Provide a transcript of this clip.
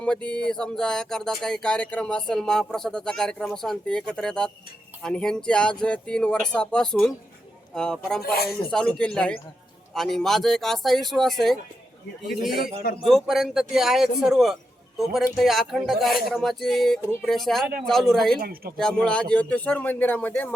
मध्ये समजा एखादा काही कार्यक्रम असेल, महाप्रसादाचा कार्यक्रम असेल, ते एकत्र येतात आणि ह्यांची आज 3 वर्षापासून परंपरा यांनी चालू केली आहे. आणि माझा एक असा विश्वास आहे की ही जोपर्यंत ते आहेत सर्व, तोपर्यंत या अखंड कार्यक्रमाची रूपरेषा चालू राहील. त्यामुळे आज यवतेश्वर मंदिरामध्ये.